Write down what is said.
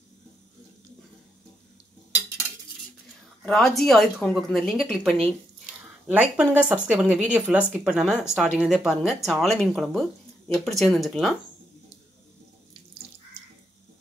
ராஜி ஆதித் home cook இந்த லிங்கை click பண்ணி லைக் பண்ணுங்கள், சப்ஸ்கிரைப் பண்ணுங்கள். வீடியோ ஃபுல்லாக ஸ்கிப் பண்ணாமல் ஸ்டார்டிங்லேருந்தே பாருங்கள். சாலை மீன் குழம்பு எப்படி சேர்ந்து செஞ்சுக்கலாம்.